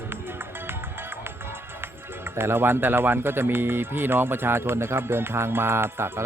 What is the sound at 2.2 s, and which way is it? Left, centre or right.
Speech, right.